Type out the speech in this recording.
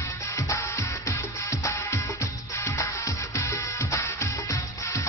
(no speech)